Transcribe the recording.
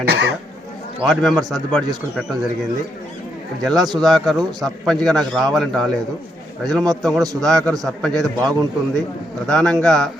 క్యాండిడేట్గా ward member సర్దుబాటు చేసుకుని పెట్టడం జరిగింది. ఇప్పుడు జిల్లా సుధాకరు సర్పంచ్గా నాకు రావాలని రాలేదు. ప్రజలు మొత్తం కూడా సుధాకర్ సర్పంచ్ అయితే బాగుంటుంది. ప్రధానంగా.